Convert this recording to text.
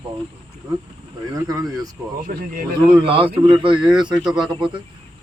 బాగుంటుంది. అయినాకనే చేసుకోవాలి. ఇప్పుడు చూడు, లాస్ట్ మినిట్లో ఏ సెంటర్ రాకపోతే.